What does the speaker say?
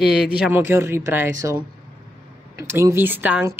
Diciamo che ho ripreso in vista anche.